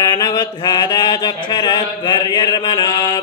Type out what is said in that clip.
उद्घाता चक्षरध्वर्यर्मनो।